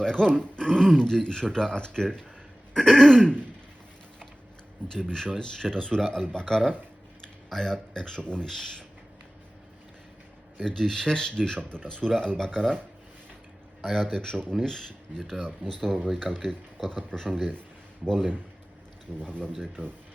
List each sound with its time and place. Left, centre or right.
0.0 s speech: centre
4.9 s speech: left
10.6 s speech: centre
13.9 s speech: centre
17.1 s speech: centre
19.2 s speech: left
19.8 s speech: right